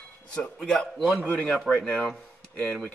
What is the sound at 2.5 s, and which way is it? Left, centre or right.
Speech, left.